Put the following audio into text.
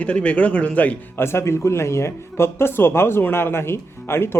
काहीतरी वेगळं घडून जाईल असा बिलकुल नाही आहे. फक्त स्वभाव जुळणार नाही आणि.